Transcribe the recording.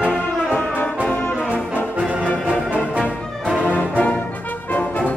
(no speech)